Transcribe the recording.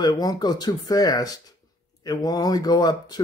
It won't go too fast. It will only go up to